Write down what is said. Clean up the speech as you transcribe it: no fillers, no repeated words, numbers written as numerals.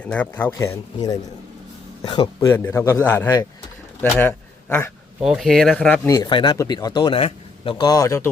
นะครับเท้าแขนนี่อะไรเนี่ย เปื้อนเดี๋ยวทำความสะอาดให้ นะฮะอ่ะโอเคนะครับนี่ไฟหน้าเปิดปิดออโต้นะ แล้วก็เจ้าตัว